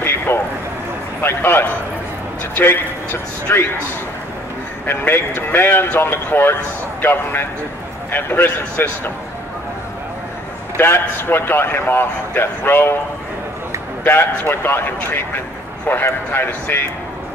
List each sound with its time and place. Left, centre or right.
0.3 s a sound: left
1.2 s a man's voice: left
4.8 s a man's voice: left
10.8 s a man's voice: left
14.0 s a man's voice: left